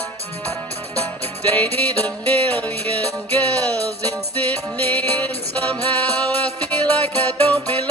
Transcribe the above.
I've dated a million girls in Sydney, and somehow I feel like I don't belong.